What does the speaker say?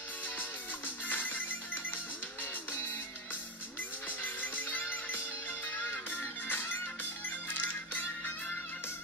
(no speech)